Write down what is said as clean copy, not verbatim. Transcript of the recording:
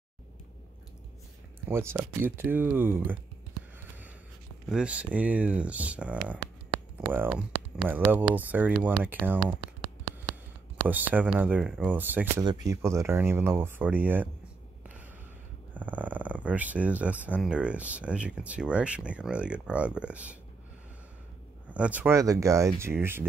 What's up, YouTube? This is, well, my level 31 account, plus 6 other people that aren't even level 40 yet, versus a Thundurus. As you can see, we're actually making really good progress. That's why the guides usually